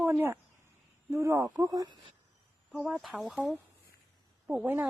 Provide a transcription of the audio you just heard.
เนี่ย ดูดอกทุกคน เพราะว่าเถาเขา ปลูกไว้นาน